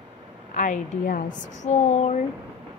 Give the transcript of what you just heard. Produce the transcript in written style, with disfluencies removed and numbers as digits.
Ideas 4.